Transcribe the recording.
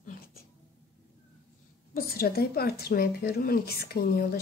Evet. Bu sırada hep artırma yapıyorum. 12 sık iğneye.